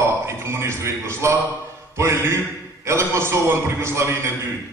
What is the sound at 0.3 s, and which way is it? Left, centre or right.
A man's voice, right.